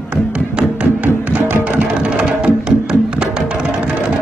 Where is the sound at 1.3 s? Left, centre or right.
Right.